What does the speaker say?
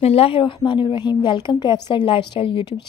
Bismillahirrahmanirrahim. Welcome to FZ Lifestyle YouTube.